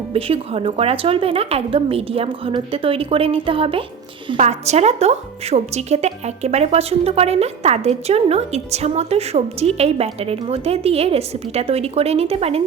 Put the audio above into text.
বেশি ঘন করা চলবে না, একদম মিডিয়াম ঘনত্বে তৈরি করে নিতে হবে। বাচ্চারা তো সবজি খেতে একেবারে পছন্দ করে না, তাদের জন্য ইচ্ছা মতো সবজি এই ব্যাটারের মধ্যে দিয়ে রেসিপিটা তৈরি করে নিতে পারেন।